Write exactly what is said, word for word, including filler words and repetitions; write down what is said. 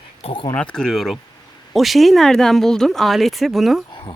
Coconut kırıyorum. O şeyi nereden buldun? Aleti bunu?